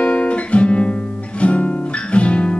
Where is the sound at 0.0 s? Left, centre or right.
Left.